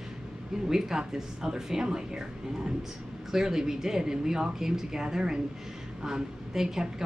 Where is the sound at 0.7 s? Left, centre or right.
Centre.